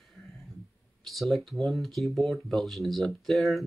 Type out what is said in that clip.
Select one keyboard, Belgian is up there.